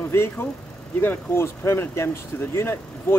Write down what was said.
Vehicle, you're going to cause permanent damage to the unit, void.